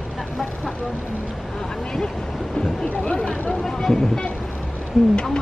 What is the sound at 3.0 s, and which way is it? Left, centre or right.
Speech, centre.